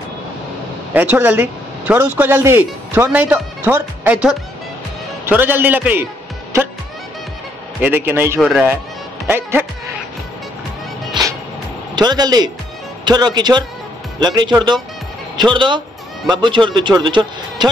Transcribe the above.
ए छोड़ जल्दी, छोड़ उसको जल्दी, छोड़ नहीं तो छोड़, ए छोड़, छोड़ो जल्दी लकड़ी, छोड़। ये देखिए नहीं छोड़ रहा है। ए छोड़, छोड़ो जल्दी, छोड़ रॉकी, छोड़ लकड़ी, छोड़ दो, छोड़ दो बाबू, छोड़ दो, छोड़ दो, छोड़, छोड़।